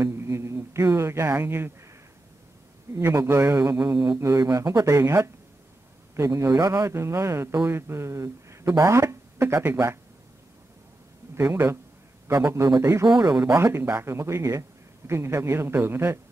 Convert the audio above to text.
Mình chưa, chẳng hạn như một người mà không có tiền hết, thì một người đó nói tôi bỏ hết tất cả tiền bạc thì không được. Còn một người mà tỷ phú rồi mình bỏ hết tiền bạc rồi mới có ý nghĩa, theo nghĩa thông thường như thế.